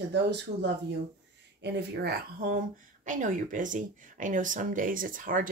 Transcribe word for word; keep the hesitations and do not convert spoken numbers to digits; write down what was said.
To those who love you. And if you're at home, I know you're busy. I know some days it's hard to